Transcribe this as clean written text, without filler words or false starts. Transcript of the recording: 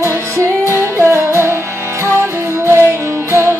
Rushing love. I've been waiting for.